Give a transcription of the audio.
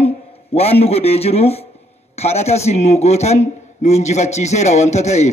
Waan nu godhee jiruuf kadhata isin nu gootan nu injifachiiseera wanta ta'eef.